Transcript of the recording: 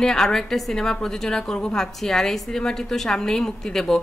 আরও একটা সিনেমা প্রযোজনা করব ভাবছি, আর এই সিনেমাটি তো সামনেই মুক্তি দেব।